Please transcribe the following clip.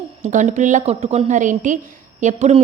గండుపిల్లలా కొట్టుకుంటున్నారు ఏంటి, ఎప్పుడు?